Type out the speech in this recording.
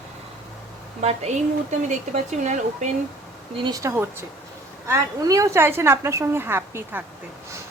But এই মুহূর্তে আমি দেখতে পাচ্ছি ওনার ওপেন জিনিসটা হচ্ছে, আর উনিও চাইছেন আপনার সঙ্গে হ্যাপি থাকতে।